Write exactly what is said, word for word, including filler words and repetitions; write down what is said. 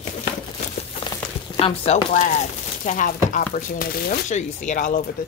I'm so glad to have the opportunity. I'm sure you see it all over the